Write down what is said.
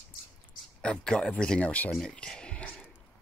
I've got everything else I need.